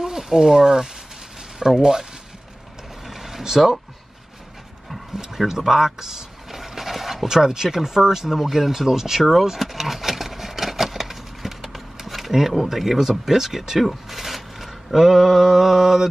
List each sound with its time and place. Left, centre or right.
0.0 s speech: centre
3.1 s a sound: centre
4.9 s vehicle: centre
7.2 s speech: centre
8.3 s vehicle: centre
11.7 s a sound: centre
13.2 s speech: centre